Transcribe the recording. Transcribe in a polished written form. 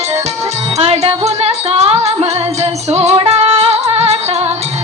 अडवू नका मज सोडा आता.